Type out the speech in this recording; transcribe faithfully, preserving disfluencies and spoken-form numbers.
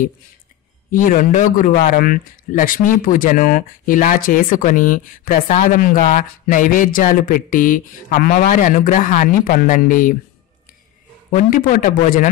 ఈ రెండో గురువారం లక్ష్మీ పూజను ఇలా చేసుకొని ప్రసాదంగా నైవేద్యాలు పెట్టి అమ్మవారి అనుగ్రహాన్ని పొందండి. ఒంటిపూట భోజనం.